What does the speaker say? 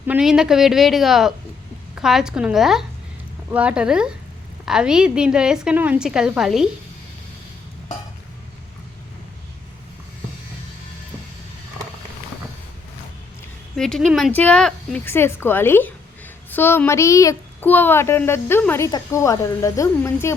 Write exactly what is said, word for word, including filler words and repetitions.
మనం ఇందాక వేడివేడిగా కాల్చుకున్నాం కదా వాటరు, అవి దీంట్లో వేసుకొని మంచిగా కలపాలి. వీటిని మంచిగా మిక్స్ చేసుకోవాలి. సో మరీ ఎక్కువ వాటర్ ఉండొద్దు, మరీ తక్కువ వాటర్ ఉండొద్దు, మంచిగా.